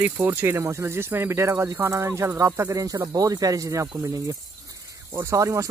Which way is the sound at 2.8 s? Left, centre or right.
Right.